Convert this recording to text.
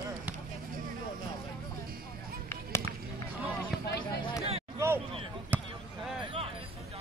Go!